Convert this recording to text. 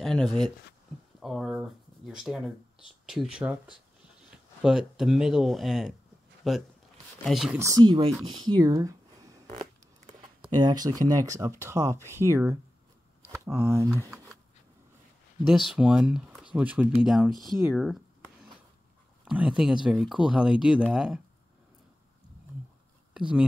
End of it are your standard two trucks, but the middle end, but as you can see right here, it actually connects up top here on this one, which would be down here. I think it's very cool how they do that, because I mean,